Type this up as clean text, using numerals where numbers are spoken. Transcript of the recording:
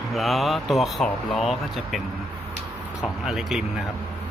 แล้วตัวขอบล้อก็จะเป็น ของอเล็กริมนะครับ